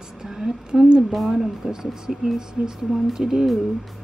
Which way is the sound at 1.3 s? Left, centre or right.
Centre.